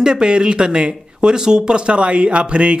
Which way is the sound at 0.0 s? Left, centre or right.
Right.